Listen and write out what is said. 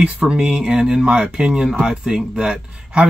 For me, and in my opinion, I think that having